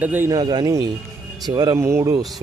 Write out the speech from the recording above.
చెడ్డదైనా కానీ చివర మూడు.